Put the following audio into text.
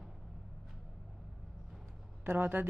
తర్వాత.